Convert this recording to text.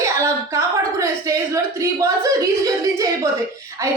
అలా కాపాడుకునే స్టేజ్ లో 3 బాల్స్ రీతు చేతి నుంచి వెళ్ళిపోతాయి.